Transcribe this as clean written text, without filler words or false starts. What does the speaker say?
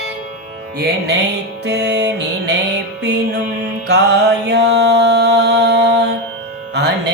எனைத்து நினைப்பினும் காயா.